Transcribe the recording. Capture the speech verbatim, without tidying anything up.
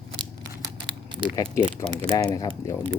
ดูแพ็กเกจก่อนก็ได้นะครับ เดี๋ยวดู